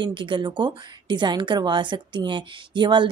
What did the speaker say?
इनके गलों को डिज़ाइन करवा सकती हैं। ये वाला।